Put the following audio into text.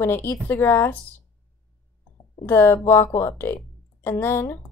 When it eats the grass, the block will update. And then